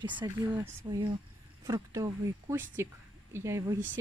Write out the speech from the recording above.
Присадила свой фруктовый кустик. Я его,